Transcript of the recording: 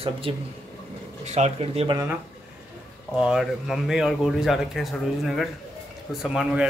सब्जी स्टार्ट कर दिए बनाना। और मम्मी और गोलू जा रखे हैं सरोजनी नगर कुछ सामान वगैरह।